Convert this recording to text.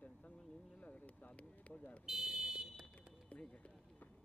Tension में नींद नहीं लग रही, आदमी सो जा रहा है। नहीं क्या?